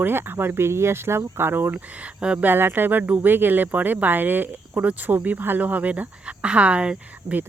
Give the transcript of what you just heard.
করে আবার বেরিয়ে আসলাম, কারণ বেলাটা এবার ডুবে গেলে পরে বাইরে কোনো ছবি ভালো হবে না, আর ভেতর।